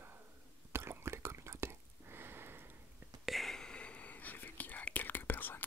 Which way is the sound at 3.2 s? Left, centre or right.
Centre.